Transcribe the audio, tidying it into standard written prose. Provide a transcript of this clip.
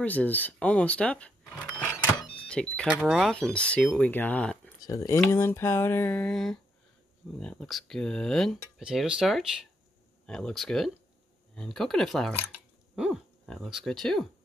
Ours is almost up. Let's take the cover off and see what we got. So the inulin powder, that looks good. Potato starch, that looks good. And coconut flour, oh, that looks good too.